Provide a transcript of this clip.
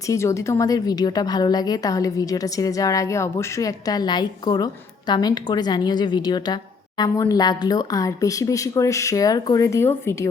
যদি তোমাদের ভিডিওটা ভালো লাগে তাহলে ভিডিওটা ছেড়ে যাওয়ার আগে অবশ্যই একটা লাইক করো, কমেন্ট করে জানিও যে ভিডিওটা কেমন লাগলো, আর বেশি বেশি করে শেয়ার করে দিও ভিডিও।